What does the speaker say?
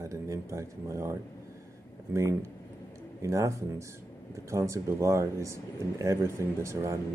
Had an impact in my art. I mean, in Athens, the concept of art is in everything that's around.